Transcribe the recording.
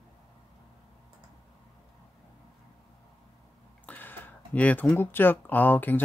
예, 동국제약, 굉장히.